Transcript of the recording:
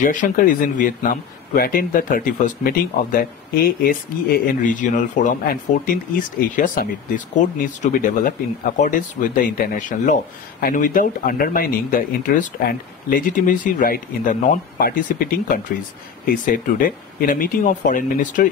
Jaishankar is in Vietnam to attend the 31st meeting of the ASEAN Regional Forum and 14th East Asia Summit. This code needs to be developed in accordance with the international law and without undermining the interest and legitimacy right in the non-participating countries, he said today in a meeting of foreign minister.